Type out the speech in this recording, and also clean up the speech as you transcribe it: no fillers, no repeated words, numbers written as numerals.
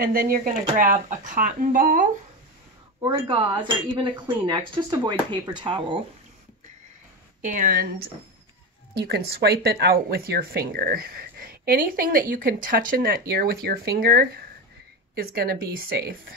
And then you're going to grab a cotton ball or a gauze or even a Kleenex, just avoid paper towel. And you can swipe it out with your finger. Anything that you can touch in that ear with your finger is going to be safe.